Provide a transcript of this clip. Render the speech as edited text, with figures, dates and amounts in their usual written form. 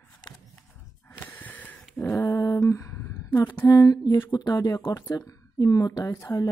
Արդեն 2 տարի է կարծեմ իմ մոտ է այս։